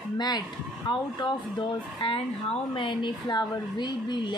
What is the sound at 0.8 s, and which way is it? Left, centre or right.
Speech, left.